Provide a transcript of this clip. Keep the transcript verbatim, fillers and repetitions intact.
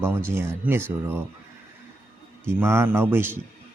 ပေါင်းခြင်းကနှစ်ဆိုတော့ဒီမှာနောက်ပိတ်ရှိ။